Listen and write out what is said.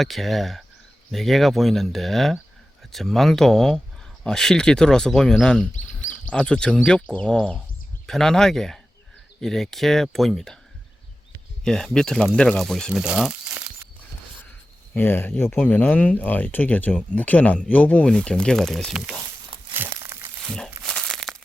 이렇게 네 개가 보이는데 전망도 실제 들어와서 보면은 아주 정겹고 편안하게 이렇게 보입니다. 예, 밑으로 한번 내려가 보겠습니다. 예, 이거 보면은 이쪽에 저 묵혀난 요 부분이 경계가 되겠습니다. 예.